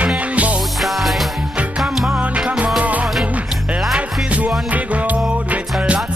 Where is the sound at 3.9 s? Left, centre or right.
Right.